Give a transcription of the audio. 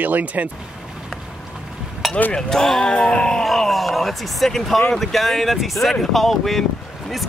Real intense. Look at that. Oh, that's his second par of the game. That's his second hole win. And this